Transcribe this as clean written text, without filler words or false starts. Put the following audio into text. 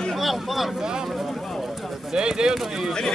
Dej, dej od nohy.